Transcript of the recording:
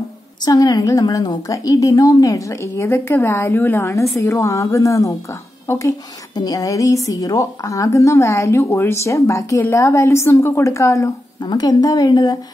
So അങ്ങനെയാണെങ്കിൽ നമ്മൾ നോക്കുക, ഈ ഡിനോമിനേറ്റർ ഏതൊക്കെ വാല്യൂവിലാണ് സീറോ ആകുന്നത് നോക്കുക. ഓക്കെ, അതായത് ഈ സീറോ ആകുന്ന വാല്യൂ ഒഴിച്ച് ബാക്കി എല്ലാ വാല്യൂസും നമുക്ക് കൊടുക്കാമല്ലോ. നമുക്ക് എന്താ വേണ്ടത്?